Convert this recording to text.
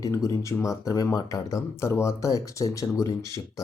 గురించి మాత్రమే మాట్లాడదాం, తర్వాత ఎక్స్టెన్షన్ గురించి చెప్తాను.